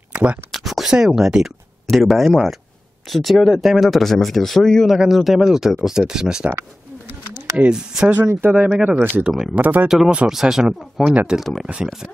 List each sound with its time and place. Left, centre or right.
0.1 s a sound: centre
0.5 s a sound: centre
0.9 s speech: centre
7.7 s speech: centre
9.3 s speech: centre
9.6 s speech: right
9.8 s speech: centre